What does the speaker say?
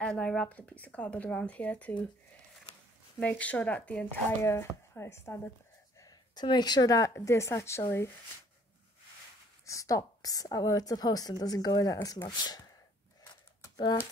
And I wrapped a piece of cardboard around here to make sure that the entire, I stand up, to make sure that this actually stops at where it's supposed to and doesn't go in it as much. But